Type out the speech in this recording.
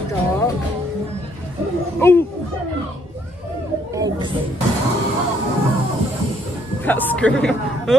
Dark. Oh! Eggs. That's screaming.